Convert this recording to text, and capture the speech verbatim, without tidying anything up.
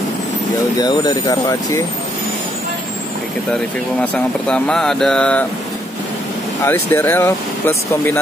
Jauh-jauh dari Karawaci. Oke, kita review pemasangan pertama, ada alis D R L plus kombinasi.